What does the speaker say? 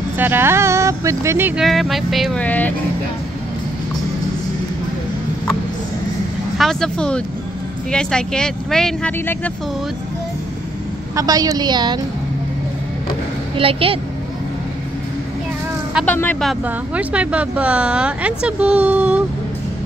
Sarap with vinegar, my favorite. How's the food? You guys like it? Rain, how do you like the food? How about you, Leanne? You like it? Yeah. How about my baba? Where's my baba? And Sabu.